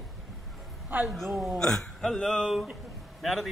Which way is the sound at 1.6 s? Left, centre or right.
Centre.